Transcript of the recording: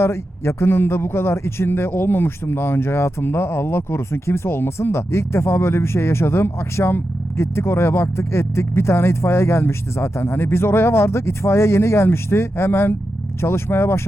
Yakınında, bu kadar içinde olmamıştım daha önce hayatımda. Allah korusun, kimse olmasın da. İlk defa böyle bir şey yaşadım. Akşam gittik oraya, baktık ettik. Bir tane itfaiye gelmişti zaten. Hani biz oraya vardık. İtfaiye yeni gelmişti. Hemen çalışmaya başladı.